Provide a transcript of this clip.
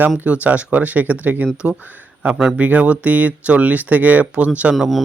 কেউ চাষ করে সেক্ষেত্রে কিন্তু আপনার বিঘা প্রতি 40 থেকে 55 মণ।